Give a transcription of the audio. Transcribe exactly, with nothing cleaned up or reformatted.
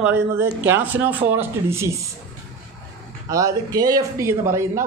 പറയുന്നത് casino forest disease, അതായത് K F D എന്ന് പറയുന്ന.